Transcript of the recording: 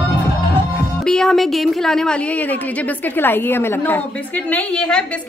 अभी ये हमें गेम खिलाने वाली है, ये देख लीजिए, बिस्किट खिलाएगी हमें लगता है। बिस्किट नहीं, ये है।